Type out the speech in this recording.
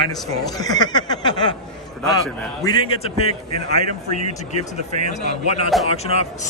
Mine is full. Production, man. We didn't get to pick an item for you to give to the fans on Whatnot to auction off.